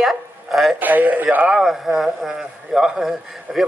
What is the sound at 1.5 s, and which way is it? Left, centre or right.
A man's voice, centre.